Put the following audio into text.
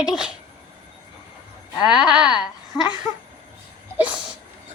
હા.